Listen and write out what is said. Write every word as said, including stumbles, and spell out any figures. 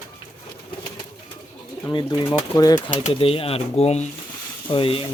আমি দুই মগ করে খাইতে দেই। আর গম ওই।